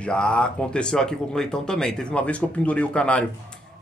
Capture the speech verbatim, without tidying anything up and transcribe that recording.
Já aconteceu aqui com o Cleitão também. Teve uma vez que eu pendurei o canário.